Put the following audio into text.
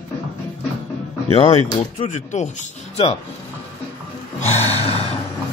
야, 이거 어쩌지 또 진짜.